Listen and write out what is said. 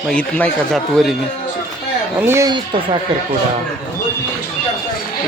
मग इथं नाही का जात वरी मी. आणि ये इथं साखरपुडा.